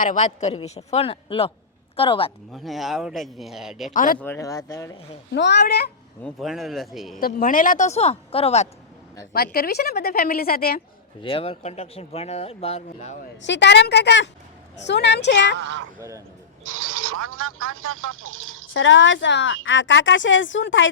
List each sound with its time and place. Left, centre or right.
0.0 s speech: left
2.5 s speech: centre
3.9 s a woman's voice: left
4.2 s speech: centre
5.3 s speech: left
6.2 s speech: centre
7.2 s speech: left
9.3 s a woman's voice: left
11.2 s speech: left
13.4 s speech: left
15.5 s speech: right
16.0 s a man's voice: centre
16.6 s speech: right
18.7 s speech: left